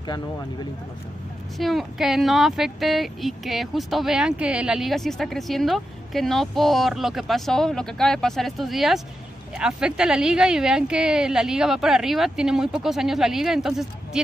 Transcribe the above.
A nivel internacional? Sí, que no afecte y que justo vean que la liga sí está creciendo, que no por lo que pasó, lo que acaba de pasar estos días, afecte a la liga y vean que la liga va para arriba, tiene muy pocos años la liga, entonces.